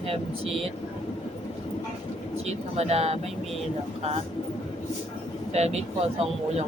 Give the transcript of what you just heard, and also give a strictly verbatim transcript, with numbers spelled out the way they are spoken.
แฮมชีส ชีสธรรมดาไม่มีเหรอคะ แซนด์วิชครัวซองต์หมูหยอง